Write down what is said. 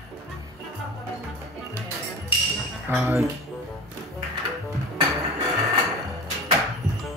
はい。